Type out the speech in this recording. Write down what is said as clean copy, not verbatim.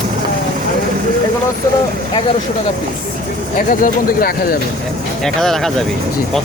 এগুলো হচ্ছে 1100 টাকা পিস, 1000 পর্যন্ত রাখা যাবে। 1000 রাখা যাবে। জি। কত?